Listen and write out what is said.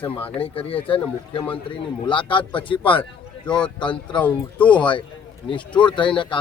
માગણી કરીએ છીએ અને મુખ્યમંત્રીની મુલાકાત પછી પણ જો તંત્ર ઊંઘતું હોય, નિષ્ઠુર થઈને કામ.